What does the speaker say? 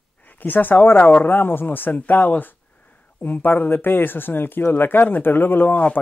Quizás ahora ahorramos unos centavos, un par de pesos en el kilo de la carne, pero luego lo vamos a